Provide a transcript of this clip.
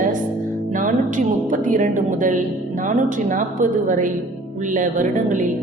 432 முதல் 440 வரை உள்ள வருடங்களில்.